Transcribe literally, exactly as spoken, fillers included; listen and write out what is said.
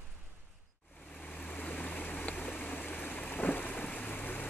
(no speech)